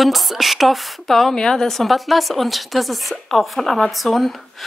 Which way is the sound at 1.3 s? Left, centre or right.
Centre.